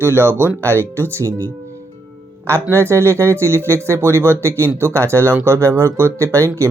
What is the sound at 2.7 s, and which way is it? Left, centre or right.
Speech, right.